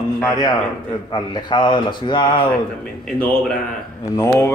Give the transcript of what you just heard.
Un área alejada de la ciudad. Exactamente. En obra. En obra.